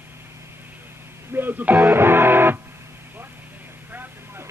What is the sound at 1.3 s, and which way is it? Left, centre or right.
Speech, right.